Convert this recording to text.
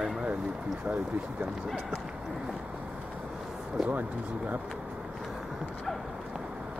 Einmal erlebt, wie Pfeile durchgegangen sind. Also einen Diesel gehabt.